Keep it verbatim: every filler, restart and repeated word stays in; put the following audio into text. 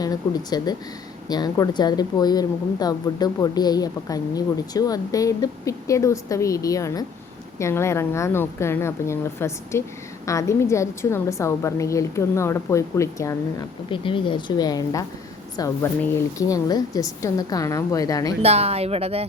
കുടിച്ചത്. ഞാൻ കുടജാദ്രി പോയി വരുമ്പോഴും തവിട് പൊടിയായി. അപ്പോൾ കഞ്ഞി കുടിച്ചു. അതായത് പിറ്റേ ദിവസത്തെ വീഡിയോ ആണ്. ഞങ്ങൾ ഇറങ്ങാൻ നോക്കുകയാണ്. അപ്പോൾ ഞങ്ങൾ ഫസ്റ്റ് ആദ്യം വിചാരിച്ചു നമ്മുടെ സൗപർണികയിലേക്ക് ഒന്ന് അവിടെ പോയി കുളിക്കാമെന്ന്. അപ്പോൾ പിന്നെ വിചാരിച്ചു വേണ്ട, സൗപർണികയിലേക്ക് ഞങ്ങൾ ജസ്റ്റ് ഒന്ന് കാണാൻ പോയതാണ്. ദാ ഇവിടെ.